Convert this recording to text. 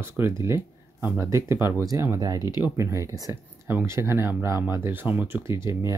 করে দিলে আমরা দেখতে পারবো যে আমাদের আইডিটি ওপেন হয়ে গেছে এবং সেখানে আমরা আমাদের শ্রমচুক্তির যে মেয়াদ।